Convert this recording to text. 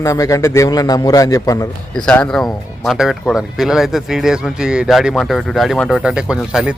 నమ్మే కంటే దేవుళ్ళని నమ్మురా అని చెప్పి అన్నారు. ఈ సాయంత్రం మంట పెట్టుకోవడానికి పిల్లలు అయితే 3 డేస్ నుంచి డాడీ మంట పెట్టు, డాడీ మంట పెట్టు అంటే కొంచెం చలి.